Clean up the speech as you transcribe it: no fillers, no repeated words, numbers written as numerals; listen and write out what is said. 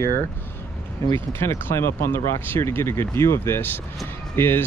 Here, and we can kind of climb up on the rocks here to get a good view of this, is